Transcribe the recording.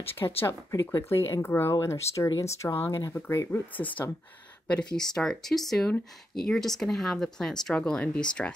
Catch up pretty quickly and grow, and they're sturdy and strong and have a great root system. But if you start too soon, you're just going to have the plant struggle and be stressed.